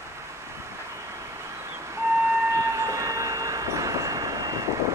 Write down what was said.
(no speech)